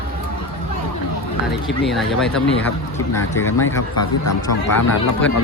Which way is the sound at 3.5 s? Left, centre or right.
Left.